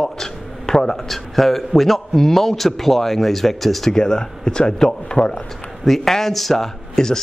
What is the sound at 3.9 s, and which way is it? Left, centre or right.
Speech, centre.